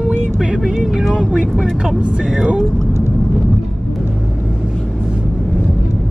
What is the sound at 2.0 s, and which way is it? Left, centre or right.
Speech, right.